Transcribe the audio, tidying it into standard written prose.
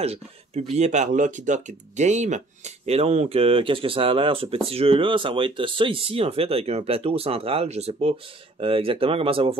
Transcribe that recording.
Publié par Lucky Duck Game. Et donc, qu'est-ce que ça a l'air, ce petit jeu-là? Ça va être ça ici, en fait, avec un plateau central. Je sais pas exactement comment ça va